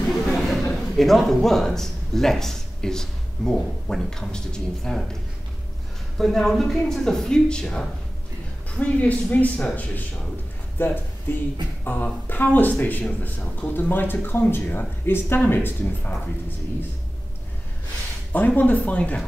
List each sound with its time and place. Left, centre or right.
0.1 s a man's voice: centre
6.1 s speech: centre; by 16.1 s left
18.3 s speech: left